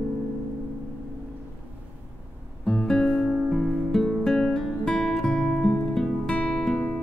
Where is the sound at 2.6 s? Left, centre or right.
Centre.